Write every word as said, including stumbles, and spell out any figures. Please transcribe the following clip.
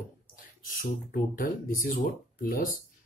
So total this is what plus.